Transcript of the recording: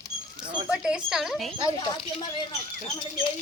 Super taste ആണ്.